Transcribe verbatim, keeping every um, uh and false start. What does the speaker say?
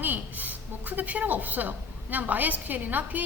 뭐 크게 필요가 없어요. 그냥 마이에스큐엘이나.